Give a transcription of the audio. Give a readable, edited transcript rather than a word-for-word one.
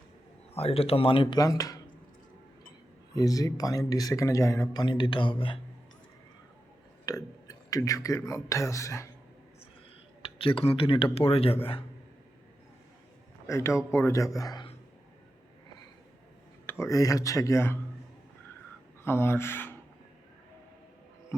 আর এটা তো money plant, easy. পানি দিছে কিনা জানি না, পানি দিতে হবে। এটা একটু ঝুঁকির মধ্যে আছে, যে কোনো দিন এটা পড়ে যাবে, এটাও পড়ে যাবে। তো এই হচ্ছে গিয়া আমার।